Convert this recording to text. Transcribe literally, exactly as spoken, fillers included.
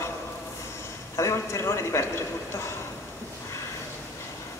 Avevo il terrore di perdere tutto.